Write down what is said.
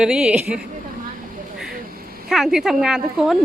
อรี่ ข้างที่ทำงานทุกคน